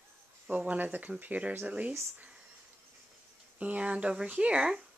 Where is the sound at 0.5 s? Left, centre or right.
Right.